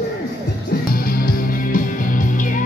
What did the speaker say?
(no speech)